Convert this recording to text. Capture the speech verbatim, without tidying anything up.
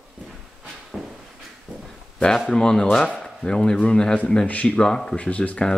Bathroom on the left, the only room that hasn't been sheetrocked, which is just kind of